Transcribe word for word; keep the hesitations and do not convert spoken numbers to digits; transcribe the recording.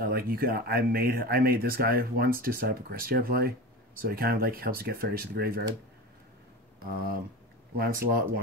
Uh, like you can, I made I made this guy once to set up a Kristya play, so he kind of like helps you get fairies to the graveyard. Um, Lancelot one.